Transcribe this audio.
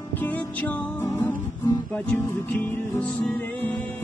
Get charmed, but you're the key to the city.